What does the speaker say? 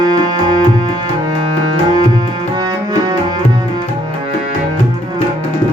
(no speech)